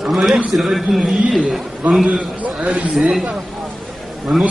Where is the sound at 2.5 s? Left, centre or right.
Right.